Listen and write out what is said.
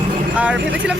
আর ভেবেছিলাম।